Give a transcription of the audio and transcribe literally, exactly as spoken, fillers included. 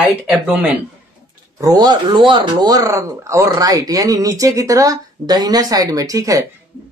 Right abdomen, lower lower lower और right यानी नीचे की तरह दाहिना साइड में, ठीक है।